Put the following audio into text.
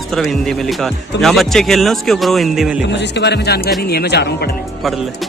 तरफ हिंदी में लिखा है। तो जहाँ बच्चे खेल रहे हैं उसके ऊपर वो हिंदी में लिखा है। मुझे इसके बारे में जानकारी नहीं है, मैं जा रहा हूँ पढ़ने। पढ़ ले।